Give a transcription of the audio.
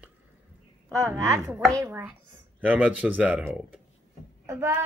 Oh, that's way less. How much does that hold? About